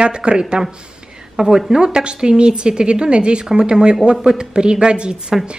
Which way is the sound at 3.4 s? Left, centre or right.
Right.